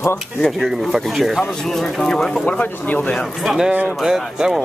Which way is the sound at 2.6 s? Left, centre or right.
Left.